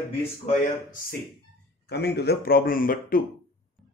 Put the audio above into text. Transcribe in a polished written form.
B square C. Coming to the problem number 2.